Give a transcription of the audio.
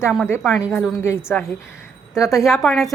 त्यामध्ये पाणी घालून घ्यायचं आहे. तर आता ह्या पाण्याचे